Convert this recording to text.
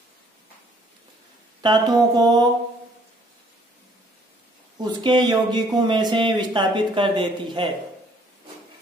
तत्वों को उसके यौगिकों में से विस्थापित कर देती है।